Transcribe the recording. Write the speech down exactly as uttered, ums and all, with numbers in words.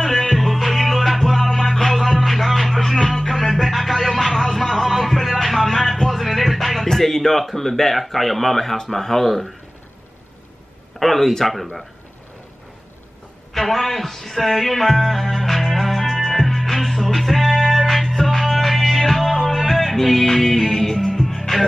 Before you know it, I put all of my clothes on and I'm gone. But you know I'm coming back. I call your mama house my home. I'm feeling like my mind poison and everything. He said, you know I'm coming back. I call your mama house my home. I don't know what you're talking about. She said you mine. You so territorial. Me.